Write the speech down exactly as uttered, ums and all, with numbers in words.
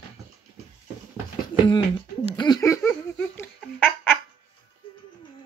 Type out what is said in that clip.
Mm.